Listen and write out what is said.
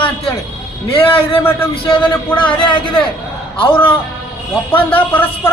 ಅಂತೇಳಿ. ನೇಹ ಹಿರೇಮಠ ವಿಷಯದಲ್ಲಿ ಕೂಡ ಅದೇ ಆಗಿದೆ. ಅವರ ಒಪ್ಪಂದ ಪರಸ್ಪರ.